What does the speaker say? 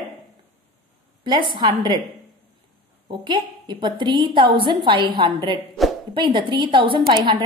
plus 100. Okay, இப்போ 3500. இப்போ இந்த 3500.